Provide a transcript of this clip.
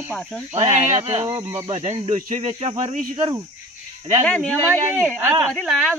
પાછળ. અરે તો બધાને ડોસીઓ વેચવા ફરવી શું કરું? અરે નેમાજી, આ ચોથી લાયા.